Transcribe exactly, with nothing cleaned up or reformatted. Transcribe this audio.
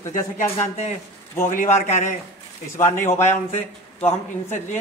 तो जैसे कि आप जानते हैं वो अगली बार कह रहे हैं, इस बार नहीं हो पाया उनसे, तो हम इनसे लिए।